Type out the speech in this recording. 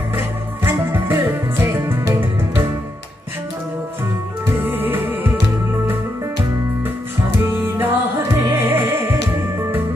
하나, 둘, 셋, 넷. 밤도 깊은 밤이 나네.